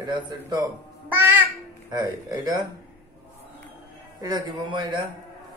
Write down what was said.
এটা হচ্ছে ডগ। হ্যাঁ, এটা কি মামা? এটা?